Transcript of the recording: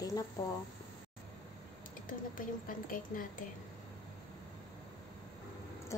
Na po. Ito na po yung pancake natin.